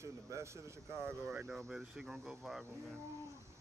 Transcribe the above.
Shooting the best shit in Chicago right now, man. This shit gonna go viral, man.